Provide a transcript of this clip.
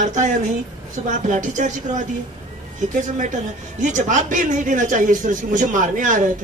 मारता या नहीं, सब आप लाठीचार्ज करवा दिए। ये कैसा मैटर है? ये जवाब भी नहीं देना चाहिए इस तरह से मुझे मारने आ रहे थे।